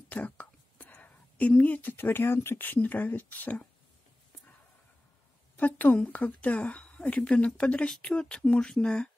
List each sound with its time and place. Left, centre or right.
0.1 s speech: centre
5.6 s a woman's voice: left